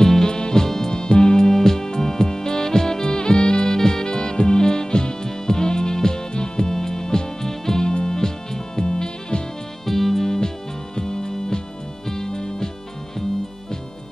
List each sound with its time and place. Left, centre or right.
0.0 s music: left
1.5 s music: centre
9.8 s music: centre